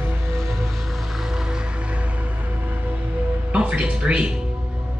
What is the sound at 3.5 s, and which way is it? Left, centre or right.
Speech, right.